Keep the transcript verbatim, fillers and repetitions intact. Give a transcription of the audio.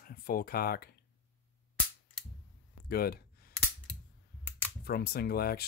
Full cock. Good. From single action.